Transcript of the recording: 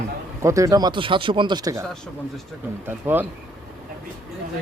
কত এটা? মাত্র 750 টাকা। 750 টাকা। তারপর?